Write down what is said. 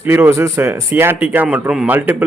sclerosis, sciatica மற்றும் multiple